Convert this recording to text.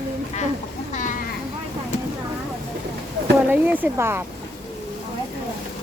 ค่ะขอบคุณค่ะ ขวดละ20 บาท